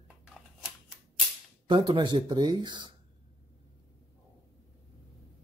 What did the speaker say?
Tanto na G3.